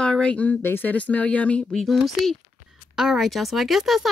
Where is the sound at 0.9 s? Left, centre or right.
Left.